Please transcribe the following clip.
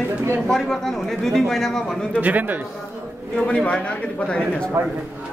परिवर्तन हुने 2-2 महिनामा भन्नुहुन्थ्यो, जितेन्द्र, त्यो पनि भएन, अलिकति बताइदिनुहोस्।